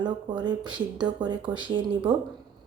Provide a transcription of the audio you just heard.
করে সিদ্ধ করে কষিয়ে নিব।